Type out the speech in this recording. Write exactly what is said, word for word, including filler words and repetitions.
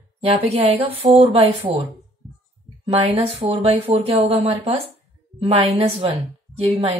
यहाँ पे क्या आएगा four by four, minus four by four क्या होगा हमारे पास, माइनस वन, ये भी माइनस।